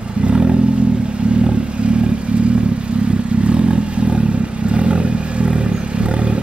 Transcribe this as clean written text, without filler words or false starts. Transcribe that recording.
(no speech)